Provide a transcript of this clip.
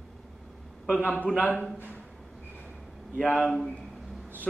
Pengampunan yang